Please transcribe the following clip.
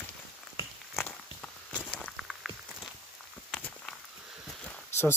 So.